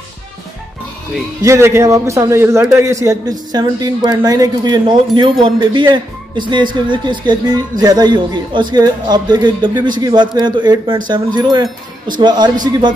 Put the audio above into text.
ये देखें, अब आपके सामने ये रिजल्ट है कि इसकी HB 17.9 है, क्योंकि ये new born baby है इसलिए इसके देखिए इसकी HB ज़्यादा ही होगी। और इसके आप देखें WBC की बात करें तो 8.70 है। उसके बाद RBC की बात।